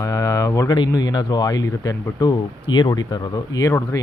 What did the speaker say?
ಒಳಗಡೆ ಇನ್ನೂ ಏನಾದರೂ ಆಯಿಲ್ ಇರುತ್ತೆ ಅಂದ್ಬಿಟ್ಟು ಏರ್ ಹೊಡಿತಾ ಇರೋದು. ಏರ್ ಹೊಡೆದ್ರೆ.